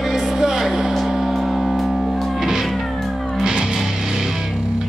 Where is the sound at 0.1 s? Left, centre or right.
Centre.